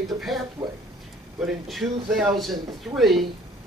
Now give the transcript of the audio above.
The pathway. But in 2003,